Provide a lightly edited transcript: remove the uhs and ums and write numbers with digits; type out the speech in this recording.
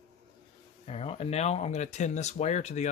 There we go. And now I'm going to tin this wire to the